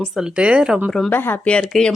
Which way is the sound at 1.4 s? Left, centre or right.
Left.